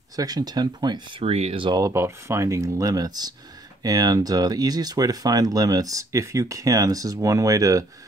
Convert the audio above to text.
Section 10.3 is all about finding limits. And the easiest way to find limits, if you can, this is one way to